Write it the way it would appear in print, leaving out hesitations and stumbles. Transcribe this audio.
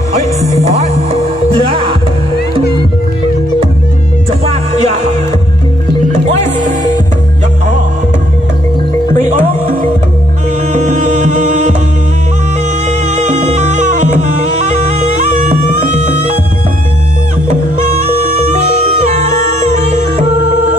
Oi, oi, ya. Cepat ya. Wes. Ya, oh. PO.